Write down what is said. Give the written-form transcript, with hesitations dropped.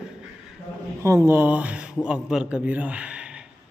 Allahu Akbar kabira.